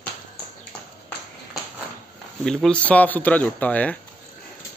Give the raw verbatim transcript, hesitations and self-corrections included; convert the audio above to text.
बिल्कुल साफ सुथरा झोटा है।